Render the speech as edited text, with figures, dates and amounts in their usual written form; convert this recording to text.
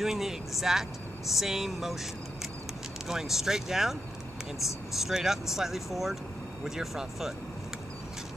Doing the exact same motion, going straight down and straight up and slightly forward with your front foot.